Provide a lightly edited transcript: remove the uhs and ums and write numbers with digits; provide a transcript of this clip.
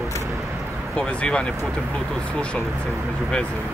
Povezivanje putem Bluetooth slušalice između veze.